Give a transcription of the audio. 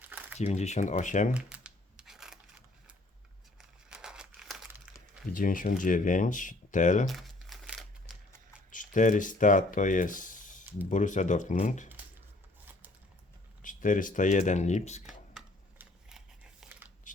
98 i 99 Tel. 400 to jest Borussia Dortmund. 401 Lipsk.